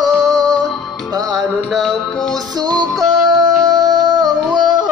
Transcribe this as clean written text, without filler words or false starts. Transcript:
Paano na ang puso ko?